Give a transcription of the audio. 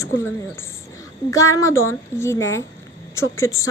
Kullanıyoruz. Garmadon yine çok kötü.